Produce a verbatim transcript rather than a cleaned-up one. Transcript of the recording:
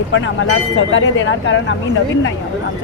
पण आम्हाला सहकार्य देणार, कारण आम्ही नवीन नाही आहोत. आमच्या.